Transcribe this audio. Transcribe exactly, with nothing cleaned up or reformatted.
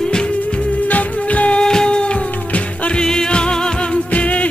Nam lo riang te.